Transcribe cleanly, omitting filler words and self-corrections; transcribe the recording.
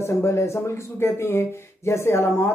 Symbol है। Symbol किसको कहते हैं? जैसे अलामात।